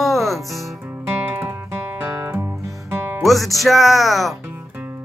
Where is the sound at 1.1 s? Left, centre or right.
Right.